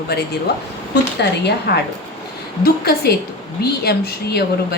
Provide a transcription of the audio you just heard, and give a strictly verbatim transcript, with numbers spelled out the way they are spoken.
ಬರೆದಿರುವ ಹುತ್ತರಿಯ ಹಾಡು. ದುಃಖ ಸೇತು ಬಿ ಎಂ ಶ್ರೀಯವರು.